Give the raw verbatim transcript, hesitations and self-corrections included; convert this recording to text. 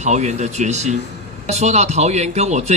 桃园的决心。说到桃园，跟我最。